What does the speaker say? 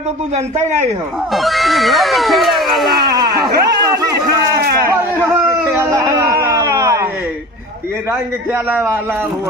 तो तू जनता ही नहीं हो। ये रंग खेले वाला है। ये रंग खेले वाला हुआ।